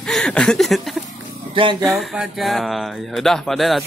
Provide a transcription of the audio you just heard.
Udah jawab aja. Nah, ya udah, Pak De nanti.